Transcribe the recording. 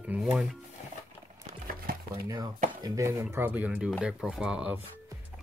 One right now, and then I'm probably gonna do a deck profile of